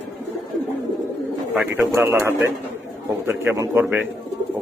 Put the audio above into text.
বাকিটা উপর আল্লাহর হাতে, কবুতর কেমন করবে।